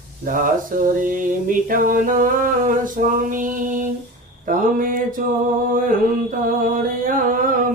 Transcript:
દાસ રે મીઠાના સ્વામી, તમે છો અંતર્યામી.